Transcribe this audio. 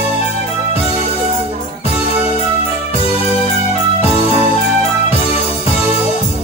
(no speech)